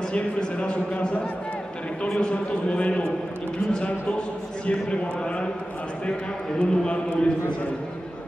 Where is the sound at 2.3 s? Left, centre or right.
Left.